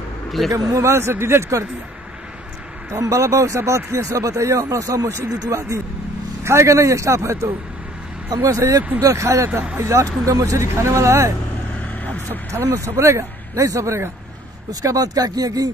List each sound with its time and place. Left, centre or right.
0.5 s speech: right
2.9 s speech: right
6.4 s speech: right
8.3 s speech: right
10.2 s speech: right
11.8 s vehicle: left
12.4 s speech: right
14.7 s speech: right